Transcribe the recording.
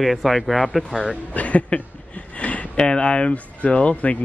Okay, so I grabbed a cart and I'm still thinking.